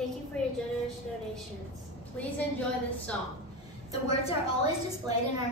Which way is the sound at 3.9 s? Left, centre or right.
Centre.